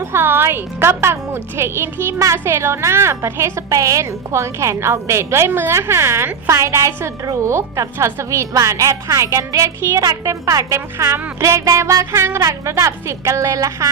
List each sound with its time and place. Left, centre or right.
0.0 s a woman's voice: right
2.1 s a woman's voice: right